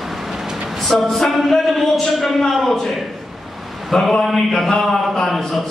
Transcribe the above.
સત્સંગ જ મોક્ષ કરનારો છે. ભગવાનની કથા વાર્તા અને.